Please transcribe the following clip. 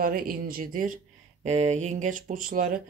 İncidir. Yengeç burçları.